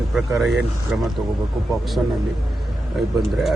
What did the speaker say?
ಪ್ರಕಾರ ಏನು ಕ್ರಮ ತಗೋಬೇಕು ಪಾಕ್ಸೋನಲ್ಲಿ ಬಂದರೆ.